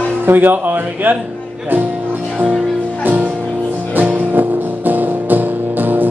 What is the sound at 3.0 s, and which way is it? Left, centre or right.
Music, right.